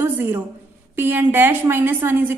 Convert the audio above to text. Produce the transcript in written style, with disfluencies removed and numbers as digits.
0, Pn dash minus 1 is.